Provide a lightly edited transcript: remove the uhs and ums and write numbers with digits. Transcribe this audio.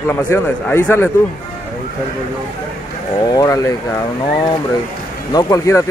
Reclamaciones, ahí sales tú. Ahí salgo yo. Órale, cabrón, no, hombre. No cualquiera tiene.